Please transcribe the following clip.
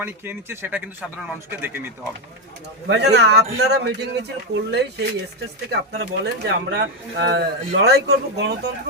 খেয়ে নিচ্ছে, সেটা কিন্তু সাধারণ মানুষকে দেখে নিতে হবে। ভাইজান, আপনারা মিটিং মিছিল করলেই সেই স্টেজ থেকে আপনারা বলেন যে আমরা লড়াই করব গণতন্ত্র।